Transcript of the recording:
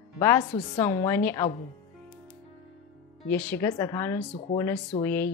Ba su son wani abu ya shiga tsakaninsu ko na soyayya.